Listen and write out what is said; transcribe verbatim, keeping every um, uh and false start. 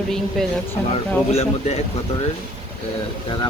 Ring পেয়ে যাচ্ছেন আপনারা আমার ওগুলোর অবশ্যই। মধ্যে এক পাথরের আহ, যারা।